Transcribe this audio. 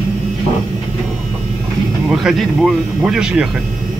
Выходить будешь ехать?